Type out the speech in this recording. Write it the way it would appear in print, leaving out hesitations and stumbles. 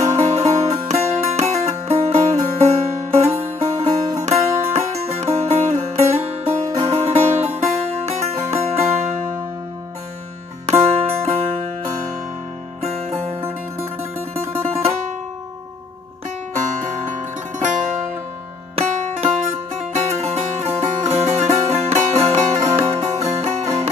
(no speech)